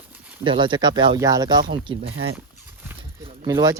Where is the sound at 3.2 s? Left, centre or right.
Right.